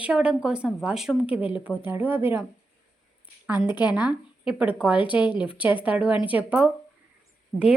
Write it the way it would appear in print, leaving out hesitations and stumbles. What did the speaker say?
అవడం కోసం వాష్రూమ్కి వెళ్ళిపోతాడు అభిరామ్. అందుకేనా ఇప్పుడు కాల్ చేయి, లిఫ్ట్ చేస్తాడు అని చెప్పావు?